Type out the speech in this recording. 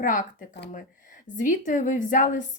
Практиками. Звідти ви взяли.